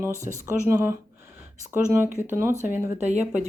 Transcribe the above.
З кожного квітоноса він видає по